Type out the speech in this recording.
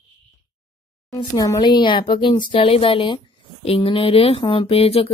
നമ്മൾ ഈ ആപ്പൊക്കെ ഇൻസ്റ്റാൾ ചെയ്താൽ ഇങ്ങനെ ഒരു ഹോം പേജൊക്കെ.